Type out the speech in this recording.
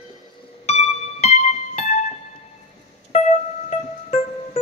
(no speech)